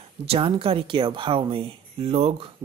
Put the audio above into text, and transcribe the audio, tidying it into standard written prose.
जानकारी के अभाव में लोग।